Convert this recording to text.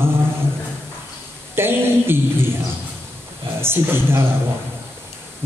တိုင်းပြည်တွေဟာ အဆင်ပြေထားတာပေါ့။